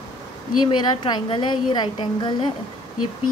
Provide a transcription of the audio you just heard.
ये मेरा ट्राइंगल है, ये राइट एंगल है, ये P।